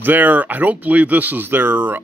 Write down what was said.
I don't believe this is their